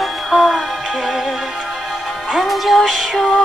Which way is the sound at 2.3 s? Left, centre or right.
Centre.